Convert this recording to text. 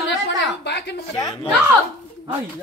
No. Ay.